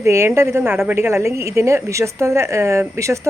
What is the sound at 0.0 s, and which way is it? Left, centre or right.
A woman's voice, right.